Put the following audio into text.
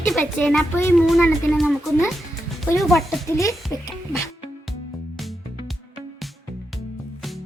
പച്ചയാണ്. അപ്പോൾ ഈ മൂന്നെണ്ണത്തിനെ നമുക്കൊന്ന് ഒരു വട്ടത്തിൽ വെക്കാം.